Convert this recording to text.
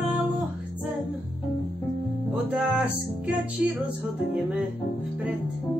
Chcem. Otázka, či rozhodneme vpred.